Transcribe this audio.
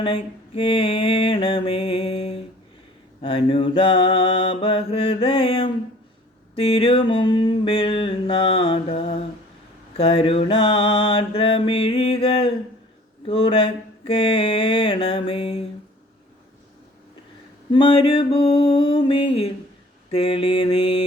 അണയ്ക്കേണമേ. അനുതാപഹൃദയം തിരുമുമ്പിൽ നാഥ, കരുണാർദ്രമിഴികൾ തുറക്കേണമേ. മരുഭൂമിയിൽ തെളിനീ.